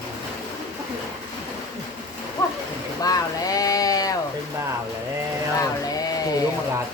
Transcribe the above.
เป็นผู้บ่าวแล้ว เป็นบ่าวแล้ว เป็นบ่าวแล้ว ผู้รู้มักหลา